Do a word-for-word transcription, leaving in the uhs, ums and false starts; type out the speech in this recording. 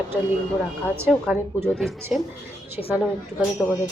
একটা লিঙ্গ রাখা আছে, ওখানে পুজো দিচ্ছেন, সেখানেও একটুখানি তোমাদের।